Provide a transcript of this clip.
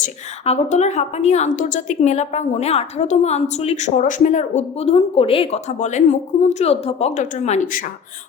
আগরতলার হাপানিয়া আন্তর্জাতিক মেলা প্রাঙ্গণে 18তম আঞ্চলিক সরস মেলার উদ্বোধন করে কথা বলেন মুখ্যমন্ত্রী অধ্যাপক ডক্টর মানিক সাহা।